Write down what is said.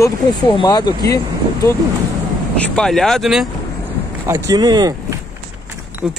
Todo conformado aqui, todo espalhado, né? Aqui no.